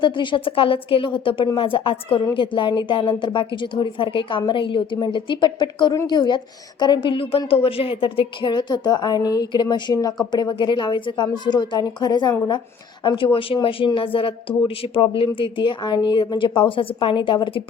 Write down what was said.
तर त्रिशाचं कालच केलं होतं, पण माझं आज करून घेतलं आणि त्यानंतर बाकीची थोडीफार काही कामं राहिली होती, म्हटलं ती पटपट करून घेऊयात, कारण पिल्लू पण तोवर जे आहे तर ते खेळत होतं आणि इकडे मशीनला कपडे वगैरे लावायचं काम सुरू होतं. आणि खरं सांगू ना, आमची वॉशिंग मशीन ना जरा थोडीशी प्रॉब्लेम देते आणि म्हणजे पावसाचं पाणी त्यावरती.